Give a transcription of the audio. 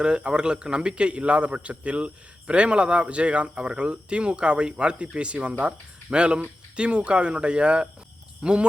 அவர்களுக்கு நம்பிக்கை இல்லாத பட்சத்தில் பிரேமலதா விஜயகாந்த் அவர்கள் திமுகவை வாழ்த்தி பேசி வந்தார். மேலும் திமுகவினுடைய